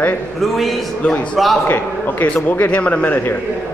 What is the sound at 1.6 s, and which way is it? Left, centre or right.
A man's voice, left.